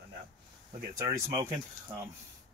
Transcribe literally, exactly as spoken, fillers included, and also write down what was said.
Now, look, it's already smoking. Um,